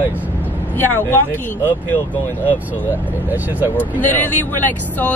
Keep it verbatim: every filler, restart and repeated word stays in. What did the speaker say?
Yeah, walking. It's uphill going up, so that that's just like working out. Literally, we're like so.